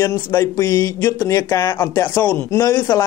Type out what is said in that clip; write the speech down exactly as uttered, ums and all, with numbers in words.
នស្ដីពីយុទ្ធនាការអន្ទាក់សូន្យនៅសាលា។